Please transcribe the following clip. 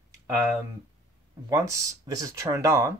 Once this is turned on,